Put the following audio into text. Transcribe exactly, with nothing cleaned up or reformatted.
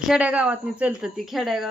खेड्यागावातनी चलतं ती खेड्यागाव.